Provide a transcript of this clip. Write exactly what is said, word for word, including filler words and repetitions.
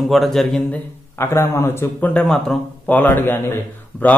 కూడా జరిగింది. అక్కడ మనం చెప్పుకుంటే మాత్రం పోలార్డ్ కానీ బ్రా.